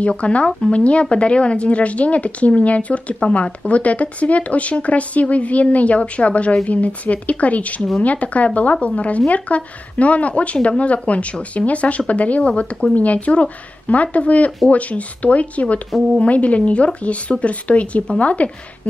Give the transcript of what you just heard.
Ее канал, мне подарила на день рождения такие миниатюрки помад. Вот этот цвет очень красивый, винный, я вообще обожаю винный цвет, и коричневый. У меня такая была полноразмерка, но она очень давно закончилась. И мне Саша подарила вот такую миниатюру. Матовые, очень стойкие. Вот у Maybelline New York есть супер стойкие помады.